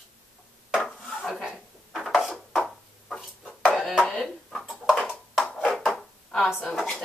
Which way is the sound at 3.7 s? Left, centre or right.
Centre.